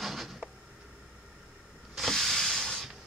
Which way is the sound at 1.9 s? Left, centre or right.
Centre.